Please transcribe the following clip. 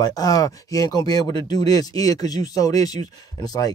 Like, he ain't gonna be able to do this, yeah, because you so this, you, and it's like,